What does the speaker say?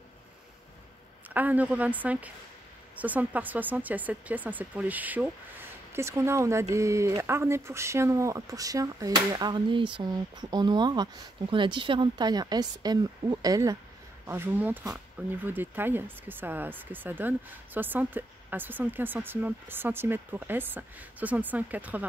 À 1,25 €, 60 par 60, il y a 7 pièces, hein, c'est pour les chiots. Qu'est-ce qu'on a? On a des harnais pour chiens noirs, pour chiens, et les harnais ils sont en noir. Donc on a différentes tailles, hein, S, M ou L. Alors, je vous montre, hein, au niveau des tailles ce que ça donne. 60 à 75 cm pour S, 65-80.